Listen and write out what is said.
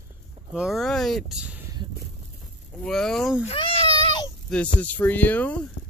All right. Well, this is for you.